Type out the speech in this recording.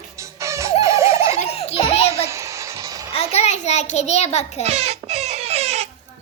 Bak kediye bak. Arkadaşlar, kediye bakın.